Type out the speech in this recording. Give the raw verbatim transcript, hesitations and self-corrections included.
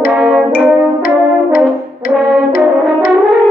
(no speech)